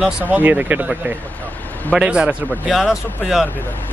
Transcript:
ये देखिए दुपट्टे, बड़े प्यारे से दुपट्टे, 1150 रुपये का।